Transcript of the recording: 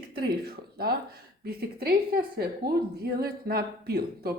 Бісектриса, да? Бісектриса це кут ділить на піл. Тобто